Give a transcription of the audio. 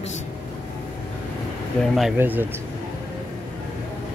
During my visit.